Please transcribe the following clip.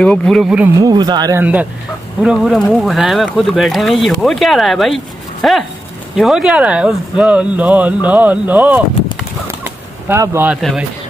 वो पूरे पूरे मुंह घुसा रहे हैं अंदर, पूरे पूरे मुंह घुसाए हुए खुद बैठे हुए। ये हो क्या रहा है भाई, है ये हो क्या रहा है? लो लो लो, क्या बात है भाई।